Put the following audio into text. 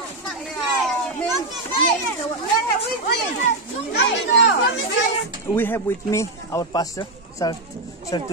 We have with me our pastor, Sir.